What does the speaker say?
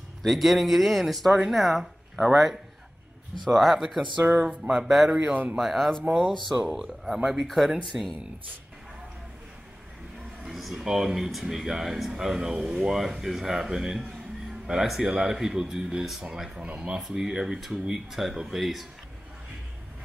They're getting it in. It's starting now. All right. So I have to conserve my battery on my Osmo, so I might be cutting scenes. This is all new to me, guys. I don't know what is happening, but I see a lot of people do this on a monthly, every 2 week type of base.